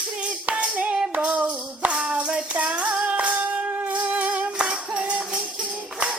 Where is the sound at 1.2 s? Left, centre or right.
Right.